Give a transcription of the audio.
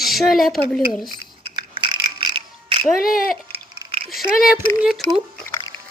Şöyle yapabiliyoruz. Böyle şöyle yapınca çok.